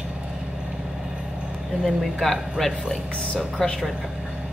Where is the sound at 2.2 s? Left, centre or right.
Centre.